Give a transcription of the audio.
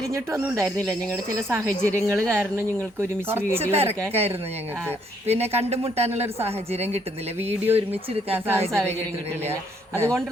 കഴിഞ്ഞിട്ടൊന്നും ഉണ്ടായിരുന്നില്ല. ഞങ്ങളുടെ ചില സാഹചര്യങ്ങൾ കാരണം ഞങ്ങൾക്ക് ഒരുമിച്ച് വീഡിയോ തിരക്കായിരുന്നു ഞങ്ങൾക്ക്. പിന്നെ കണ്ടുമുട്ടാനുള്ള ഒരു സാഹചര്യം കിട്ടുന്നില്ല, വീഡിയോ ഒരുമിച്ച് എടുക്കാൻ സാഹചര്യം കിട്ടുന്നില്ല. അതുകൊണ്ട്.